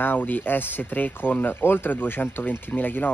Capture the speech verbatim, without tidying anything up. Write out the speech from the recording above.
Audi S tre con oltre duecentoventimila chilometri.